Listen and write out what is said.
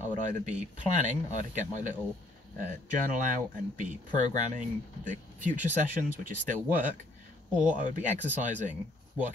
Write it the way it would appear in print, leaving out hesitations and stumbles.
I would either be planning, I'd get my little journal out and be programming the future sessions, which is still work, or I would be exercising,